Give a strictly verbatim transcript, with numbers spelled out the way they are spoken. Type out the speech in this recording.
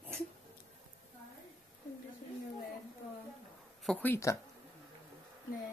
Bisognerebbe. Får skita. Nej.